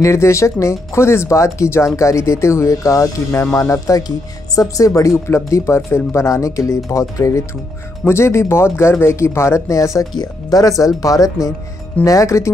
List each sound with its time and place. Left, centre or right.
0.0 s speech: left
10.1 s speech: left